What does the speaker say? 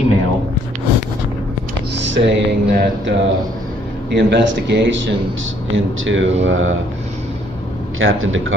Email saying that the investigation into Captain